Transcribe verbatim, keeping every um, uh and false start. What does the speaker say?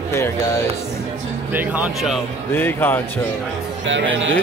There, guys. Big honcho. Big honcho. And